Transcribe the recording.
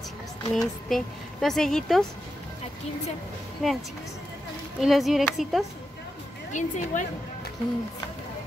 Chicos, los sellitos. A 15. Vean, chicos. ¿Y los diurexitos? 15 igual. 15.